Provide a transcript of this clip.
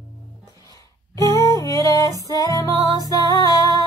Eres hermosa.